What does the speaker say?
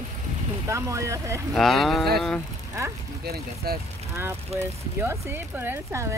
Juntamos, yo sé. Ah. ¿Ah? No quieren casarse. Ah, pues yo sí, pero él sabe.